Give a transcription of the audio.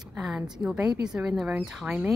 And your babies are in their own timing.